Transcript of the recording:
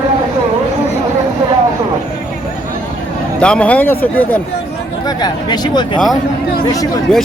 দাম হয়ে গেছে, দিয়ে দেন। বেশি বলতে। হ্যাঁ? বেশি।